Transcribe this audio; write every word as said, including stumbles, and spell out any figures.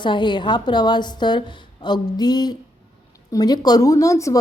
आहे हा प्रवास तर अगदी म्हणजे करूनच.